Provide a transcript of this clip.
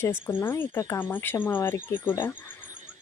చేసుకున్నా. ఇక కామాక్షమ్మ వారికి కూడా.